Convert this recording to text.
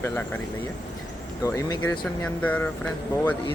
પહેલાં કરી લઈએ. તો ઇમિગ્રેશનની અંદર ફ્રેન્ડ્સ, બહુ જ.